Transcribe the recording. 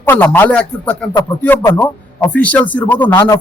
ಅಲ್ಲ, ಮಾಲೆ ಹಾಕಿರ್ತಕ್ಕಂಥ ಪ್ರತಿಯೊಬ್ಬನು ಅಫಿಷಿಯಲ್ಸ್ ಇರ್ಬೋದು, ನಾನ್.